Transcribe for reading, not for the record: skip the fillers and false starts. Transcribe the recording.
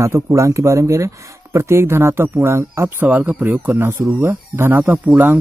धनात्मक पूर्णांक के बारे में कह रहे हैं, प्रत्येक धनात्मक पूर्णांक, अब सवाल का प्रयोग करना शुरू हुआ। धनात्मक पूर्णांक।